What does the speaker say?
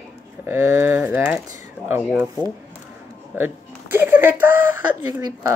That, a Wurmple, a Jigglypuff.